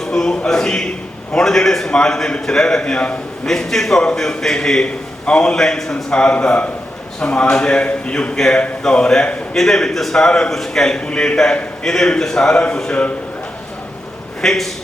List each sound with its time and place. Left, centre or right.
0.1 s a man's voice: centre
14.4 s a man's voice: centre